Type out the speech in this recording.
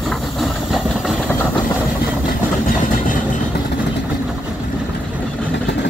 (no speech)